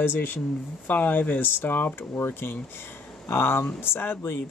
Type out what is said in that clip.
Civilization 5 has stopped working. Sadly,